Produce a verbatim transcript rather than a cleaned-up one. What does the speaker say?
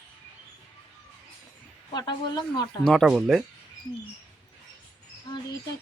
কটা বললাম? নটা। নটা বললে। হুম। আর এটা।